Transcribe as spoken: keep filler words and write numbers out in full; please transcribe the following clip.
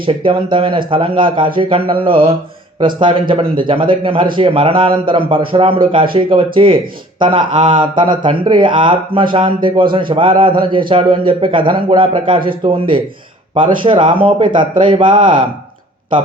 శక్తివంతమైన స్థలంగా కాశీఖండంలో ప్రస్తావించబడింది. జమదగ్ని మహర్షి మరణానంతరం పరశురాముడు కాశీకి వచ్చి తన తన తండ్రి ఆత్మశాంతి కోసం శివారాధన చేశాడు అని చెప్పి కథనం కూడా ప్రకాశిస్తూ ఉంది. పరశురామోపి తత్రైవ.